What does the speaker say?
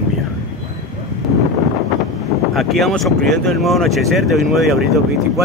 Aquí vamos concluyendo el nuevo anochecer de hoy 9 de abril de 2024.